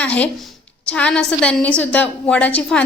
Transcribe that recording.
आहे. छान असं त्यांनीसुद्धा वडाची फांदी.